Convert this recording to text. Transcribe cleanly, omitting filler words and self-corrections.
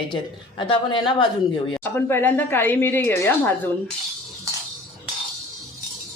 आता आपण यांना भाजून घेऊया. आपण पहिल्यांदा काळी मिरी घेऊया भाजून.